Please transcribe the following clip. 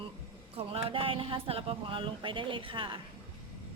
ของเราได้นะคะซาลาเปาของเราลงไปได้เลยค่ะ